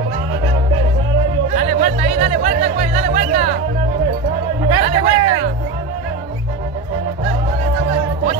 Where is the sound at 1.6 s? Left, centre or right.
Centre.